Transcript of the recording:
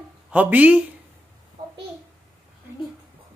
Hobi? Hobi.